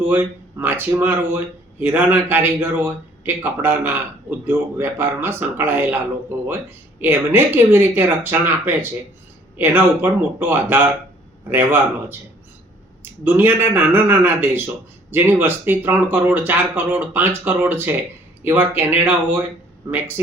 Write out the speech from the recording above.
હોય, માછીમાર હોય, હીરાના કારીગર હોય કે કપડાના ઉદ્યોગ વેપારમાં સંકળાયેલા લોકો હોય, એમને કેવી રીતે રક્ષણ આપે છે એના ઉપર મોટો આધાર રહેવાનો છે. દુનિયાના નાના નાના દેશો, જેની વસ્તી 3 કરોડ, 4 કરોડ, 5 કરોડ છે, એવા કેનેડા હોય, મેક્સિકો.